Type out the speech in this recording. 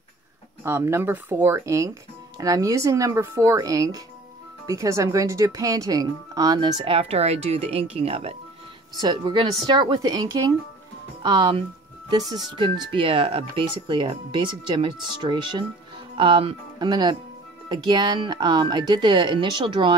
Number 4 ink. And I'm using number 4 ink because I'm going to do painting on this after I do the inking of it. So we're going to start with the inking. This is going to be basically a basic demonstration. I'm going to, again, I did the initial drawing.